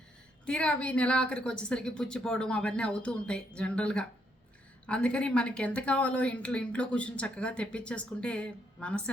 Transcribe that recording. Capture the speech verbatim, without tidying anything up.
తీరా అవి నెల ఆఖరికి వచ్చేసరికి పుచ్చిపోవడం అవన్నీ అవుతూ ఉంటాయి జనరల్గా. అందుకని మనకి ఎంత కావాలో ఇంట్లో ఇంట్లో కూర్చుని చక్కగా తెప్పించేసుకుంటే మనసు.